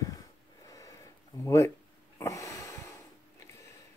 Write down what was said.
And will it?